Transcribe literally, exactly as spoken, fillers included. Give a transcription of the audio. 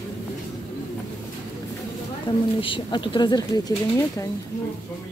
Там он еще. А тут разрыхлителя нет, Аня?